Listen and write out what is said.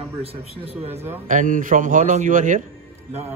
I'm a receptionist as well. And from how long you are here?